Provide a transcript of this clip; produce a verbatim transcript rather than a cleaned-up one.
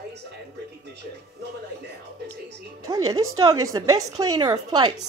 And recognition. Nominate now. It's easy. I tell you, this dog is the best cleaner of plates.